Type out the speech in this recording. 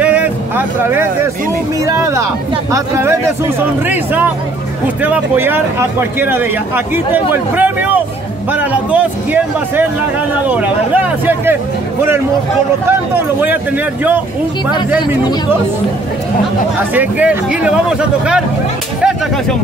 A través de su mirada, a través de su sonrisa, usted va a apoyar a cualquiera de ellas. Aquí tengo el premio para las dos, quién va a ser la ganadora, ¿verdad? Así es que, por lo tanto, lo voy a tener yo un par de minutos. Así es que, y le vamos a tocar esta canción.